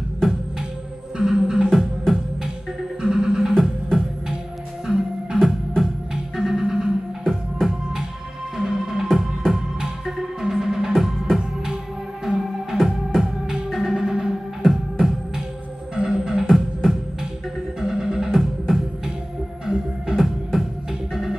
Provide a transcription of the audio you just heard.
(no speech)